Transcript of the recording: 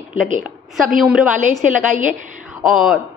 लगेगा। सभी उम्र वाले इसे लगाइए और।